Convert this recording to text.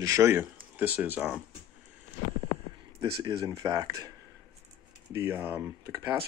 To show you, this is in fact the capacitor.